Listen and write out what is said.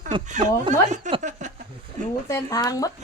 บอกหมด รู้เส้นทางหมด